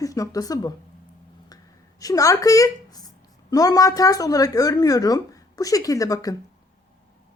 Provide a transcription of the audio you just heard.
Püf noktası bu. Şimdi arkayı normal ters olarak örmüyorum. Bu şekilde bakın.